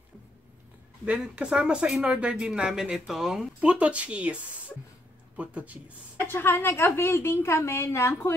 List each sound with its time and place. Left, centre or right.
1.3 s speech: centre
3.6 s speech: centre
6.1 s a woman's voice: left